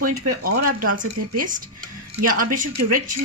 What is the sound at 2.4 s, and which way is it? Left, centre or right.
Speech, right.